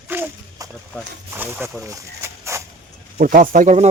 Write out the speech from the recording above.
খারাপ কাজ এইটা করবে। ওর কাজ তাই করবে না।